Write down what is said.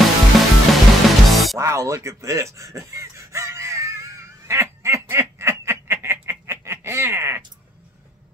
Wow, look at this.